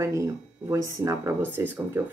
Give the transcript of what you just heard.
Paninho. Vou ensinar pra vocês como que eu